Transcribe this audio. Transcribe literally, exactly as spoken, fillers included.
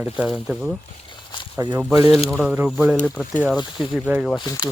ನಡೀತಾ ಇದೆ ಅಂತ ಹೇಳ್ಬೋದು. ಹಾಗೆ ಹುಬ್ಬಳ್ಳಿಯಲ್ಲಿ ನೋಡೋದಾದ್ರೆ, ಹುಬ್ಬಳ್ಳಿಯಲ್ಲಿ ಪ್ರತಿ ಅರವತ್ತು K G bag washing.